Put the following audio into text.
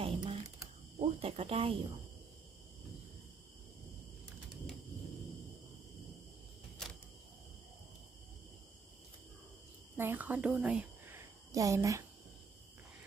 มาก อู้แต่ก็ได้อยู่ ไหนขอดูหน่อย ใหญ่ไหม